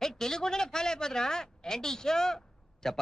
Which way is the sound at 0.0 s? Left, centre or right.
Centre.